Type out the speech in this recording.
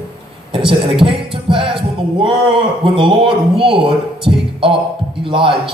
And it said, and it came to pass when the Lord would take up Elijah.